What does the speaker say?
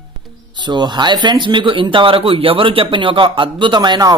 So hi friends, మీకు ఇంతవరకు ఎవరు చెప్పని ఒక అద్భుతమైన